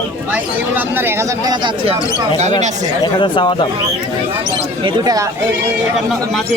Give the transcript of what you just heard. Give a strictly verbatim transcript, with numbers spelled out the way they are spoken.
ভাই, এগুলো আপনার এক হাজার টাকা যাচ্ছে, গাভিন আছে। এক হাজার চাওয়া দাম। এই দুটা, এটা মাদি।